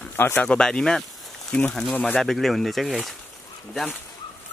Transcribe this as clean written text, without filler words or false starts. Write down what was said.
अर्काको बारीमा टिमुर खानुको मजा बेग्लै हुँदैछ कि गाइस। जाम।